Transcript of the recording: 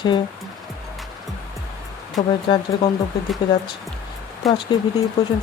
সবাই যার যার গন্তব্যের দিকে যাচ্ছে। তো আজকের ভিডিও পর্যন্ত।